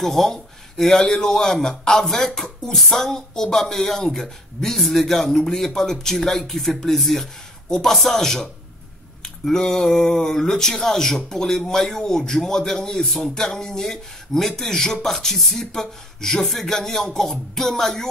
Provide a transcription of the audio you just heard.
Et allez l'OM avec ou sans Aubameyang. Bise les gars, n'oubliez pas le petit like qui fait plaisir. Au passage, le tirage pour les maillots du mois dernier sont terminés. Mettez je participe. Je fais gagner encore deux maillots.